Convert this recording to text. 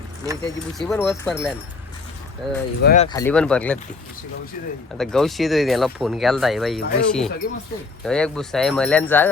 नाही त्याची बुशी पण वस पडल्यान. तर ही बघा, खाली पण भरल्यात ती. आता गौशी त्याला फोन केला आहे बाई. बुशी. ह्यो एक भुसा आहे मल्यांचा.